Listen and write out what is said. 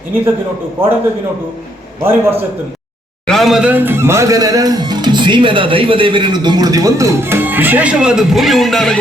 ಇನ್ನಿತ ದಿನೊಟ್ಟು ಕೋಡದ ದಿನೊಟ್ಟು ಭಾರಿ ವರ್ಷ ಇತ್ತು. ಗ್ರಾಮದ ಮಾಗನರ ಸೀಮೆದ ದೈವ ದೇವರನ್ನು ದುಂಬುಡುದಿ ಒಂದು ವಿಶೇಷವಾದ ಭೂಮಿ ಉಂಡಾನ.